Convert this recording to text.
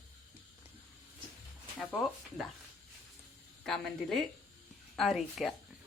അപ്പോൾ ഇതാ കമൻറ്റിൽ അറിയിക്കുക.